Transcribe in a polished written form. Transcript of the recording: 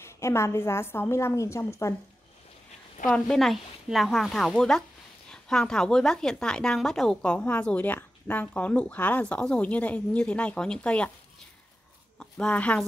Em bán với giá 65.000 cho một phần. Còn bên này là hoàng thảo vôi Bắc. Hoàng thảo vôi Bắc hiện tại đang bắt đầu có hoa rồi đấy ạ. Đang có nụ khá là rõ rồi, như thế này có những cây ạ. Và hàng.